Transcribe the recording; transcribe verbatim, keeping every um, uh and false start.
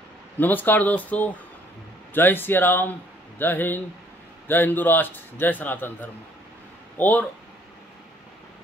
नमस्कार दोस्तों, जय सिया राम, जय हिंद, जय हिंदू राष्ट्र, जय सनातन धर्म। और।